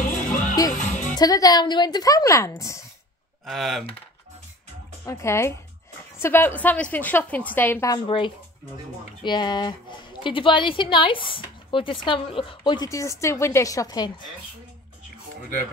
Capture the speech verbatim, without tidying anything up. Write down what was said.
You turn it down, you went to Poundland. Um. Okay. So about Sammy's been shopping today in Banbury. Yeah. Did you buy anything nice? Or just come? Or did you just do window shopping?